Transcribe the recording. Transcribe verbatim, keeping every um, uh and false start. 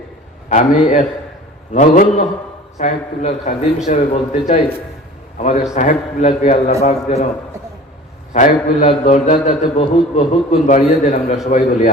আমি এক নগণ্য সাহেব কিবলার খাদিম হিসাবে বলতে চাই, আমাদের সাহেব কিবলাকে আল্লাহ পাক যেন সাহেব কিবলার দরজা যাতে বহুত বহুত গুণ বাড়িয়ে দেন, আমরা সবাই বলি।